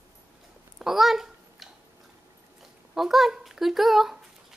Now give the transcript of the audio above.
Hold on. Hold on. Good girl.